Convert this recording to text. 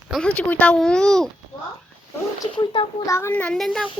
영상 찍고 있다고. 뭐? 영상 찍고 있다고. 나가면 안 된다고.